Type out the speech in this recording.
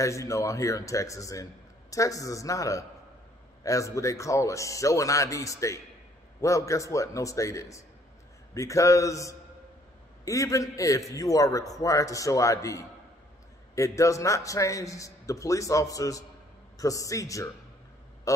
As you know, I'm here in Texas, and Texas is not a, as what they call a show an ID state. Well, guess what? No state is. Because even if you are required to show ID, it does not change the police officer's procedure.